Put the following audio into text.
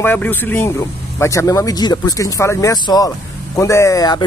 Vai abrir o cilindro, vai ter a mesma medida, por isso que a gente fala de meia sola. Quando é abertura